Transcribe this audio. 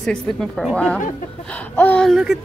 Stay sleeping for a while. Oh, look at